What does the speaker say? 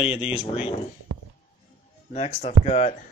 Many of these were eaten. Next, I've got